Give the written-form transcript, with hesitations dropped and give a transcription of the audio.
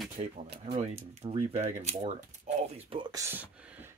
Tape on that. I really need to rebag and board all these books.